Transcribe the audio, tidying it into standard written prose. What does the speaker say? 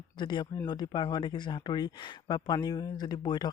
যদি আপুনি নদী পাৰ হোৱা দেখিছে সাঁতুৰি বা পানী যদি বৈ থকা।